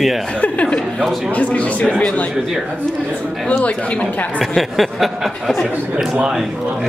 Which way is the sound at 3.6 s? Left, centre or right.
Left.